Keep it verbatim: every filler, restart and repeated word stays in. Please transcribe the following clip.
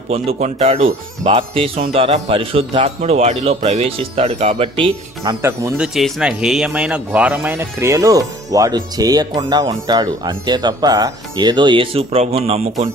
పొందుకుంటాడు. Baptism ద్వారా పరిశుద్ధాత్ముడు వాడిలో ప్రవేశిస్తాడు. కాబట్టి అంతకుముందు చేసిన హేయమైన ఘోరమైన క్రియలు వాడు చేయకుండా ఉంటాడు. అంతే తప్ప ఏదో యేసు ప్రభువుని నమ్ముకుంటే.